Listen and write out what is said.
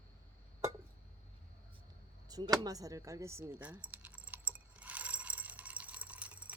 중간 마사를 깔겠습니다.